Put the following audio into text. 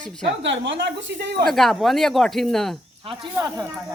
કયું ઘરમાં ના ઘૂસી જઈ તો હોય. ગાભવાની એ ગોઠીમ ન. સાચી વાત હે.